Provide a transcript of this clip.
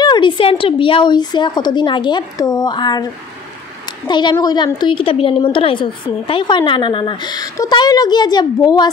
Recent বিয়া অইছে কতদিন আগে। তো আর তাইরে আমি কইলাম, "তুই কিতা বিনা নিমন্ত্রণ আইছস নি?" তাই কয়, "না, না, না, না।" তো তাই অইলো গিয়া যে বউ।